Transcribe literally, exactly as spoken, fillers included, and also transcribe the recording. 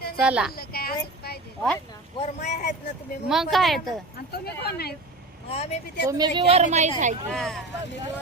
चला. हा? वरमाय आहेत ना तुम्ही? मग काय तर. आणि तुम्ही कोण आहे? आम्ही बी तुम्ही बी वरमाईच आहे की. हा, आम्ही बी.